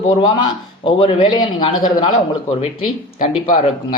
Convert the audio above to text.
பூர்வமாக ஒவ்வொரு வேலையும் நீங்கள் அணுகிறதுனால உங்களுக்கு ஒரு வெற்றி கண்டிப்பாக இருக்குங்க.